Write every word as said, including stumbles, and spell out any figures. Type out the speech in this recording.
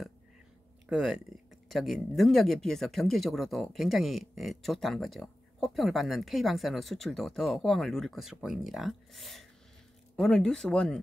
그 저기 능력에 비해서 경제적으로도 굉장히 좋다는 거죠. 호평을 받는 K방산의 수출도 더 호황을 누릴 것으로 보입니다. 오늘 뉴스원.